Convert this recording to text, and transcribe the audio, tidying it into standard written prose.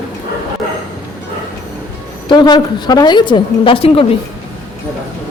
তোর ঘর সারা হয়ে গেছে? ডাস্টিং করবি?